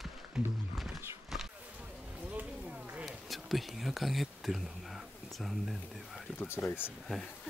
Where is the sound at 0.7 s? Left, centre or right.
Centre.